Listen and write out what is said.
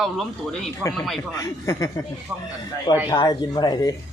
รวมตัวได้นี่พ่องน้ำไม้พ่องอัน พ่องอัน ปล่อยขายกินบ่ได้ดิ